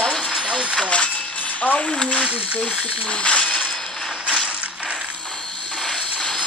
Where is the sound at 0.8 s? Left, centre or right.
Left.